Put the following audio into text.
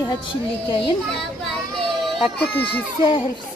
هادشي اللي كاين هكا كيجي ساهل.